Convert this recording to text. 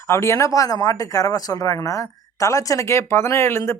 அப்படி என்னப்பா அந்த மாட்டு கறவை சொல்கிறாங்கன்னா, தலைச்சனுக்கே 17லேருந்து